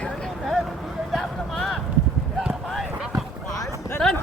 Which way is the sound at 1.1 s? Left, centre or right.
Centre.